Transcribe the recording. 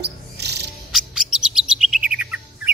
(no speech)